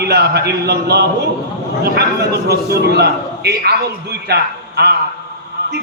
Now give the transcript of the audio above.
ইলাহা ইল্লাল্লাহু মুহাম্মাদুর রাসূলুল্লাহ। এই আমল দুইটা। আর।